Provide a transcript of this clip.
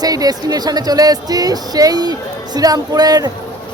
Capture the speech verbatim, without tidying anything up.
সেই ডেস্টিনেশনে চলে এসেছি, সেই শ্রীরামপুরের।